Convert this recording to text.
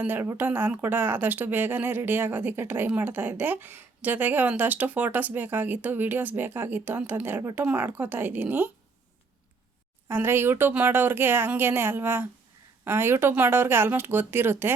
ಹೇಳ್ಬಿಟ್ಟು ನಾನು ಕೂಡ ಆದಷ್ಟು ಬೇಗನೆ ರೆಡಿ ಆಗೋದಕ್ಕೆ ಟ್ರೈ ಮಾಡ್ತಾಯಿದ್ದೆ. ಜೊತೆಗೆ ಒಂದಷ್ಟು ಫೋಟೋಸ್ ಬೇಕಾಗಿತ್ತು, ವೀಡಿಯೋಸ್ ಬೇಕಾಗಿತ್ತು ಅಂತಂದು ಹೇಳ್ಬಿಟ್ಟು ಮಾಡ್ಕೋತಾ ಇದ್ದೀನಿ. ಅಂದರೆ ಯೂಟ್ಯೂಬ್ ಮಾಡೋರಿಗೆ ಹಂಗೇನೆ ಅಲ್ವಾ, ಯೂಟ್ಯೂಬ್ ಮಾಡೋರಿಗೆ ಆಲ್ಮೋಸ್ಟ್ ಗೊತ್ತಿರುತ್ತೆ.